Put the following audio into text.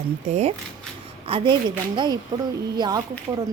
అంతే. అదేవిధంగా ఇప్పుడు ఈ ఆకుకూర.